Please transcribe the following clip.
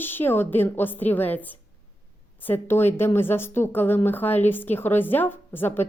Ще один острівець. Це той, де ми застукали михайлівських роззяв? Запитав.